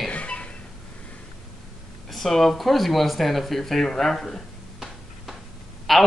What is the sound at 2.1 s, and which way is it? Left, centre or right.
Speech, centre.